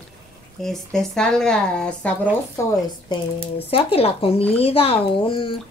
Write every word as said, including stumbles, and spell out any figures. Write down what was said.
Este, salga sabroso, este, sea que la comida o un.